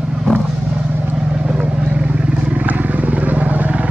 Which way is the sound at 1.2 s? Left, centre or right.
Centre.